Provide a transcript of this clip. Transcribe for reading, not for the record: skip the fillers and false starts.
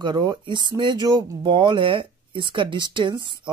करो, इसमें जो बॉल है इसका डिस्टेंस।